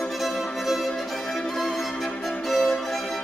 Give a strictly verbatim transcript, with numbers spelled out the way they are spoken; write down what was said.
(no speech)